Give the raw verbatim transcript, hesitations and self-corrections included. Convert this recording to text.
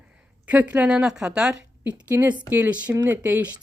Köklenene kadar bitkiniz gelişimini değiştir.